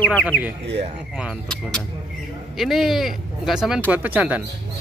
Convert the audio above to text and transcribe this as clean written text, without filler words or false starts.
Urakan ya? Iya. Mantep banget. Ini nggak sampean buat pejantan?